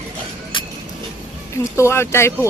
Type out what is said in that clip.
แต่งตัวเอาใจผัว